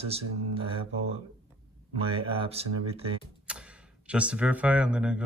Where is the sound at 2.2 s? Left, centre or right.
Centre.